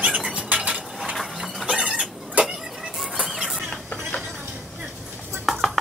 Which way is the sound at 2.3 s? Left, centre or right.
Centre.